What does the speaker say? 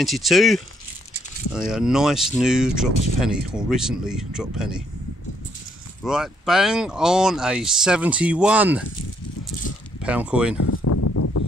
92, and they are nice new dropped penny, or recently dropped penny. Right, bang on a 71 pound coin.